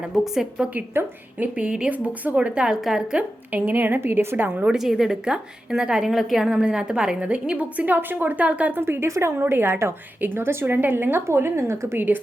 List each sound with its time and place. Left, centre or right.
0.1 s a woman's voice: centre
0.9 s a woman's voice: right
1.5 s a woman's voice: centre; by 4.6 s right
4.6 s a woman's voice: centre
8.8 s a woman's voice: right